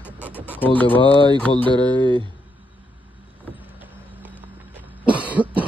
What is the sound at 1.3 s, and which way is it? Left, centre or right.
Speech, centre.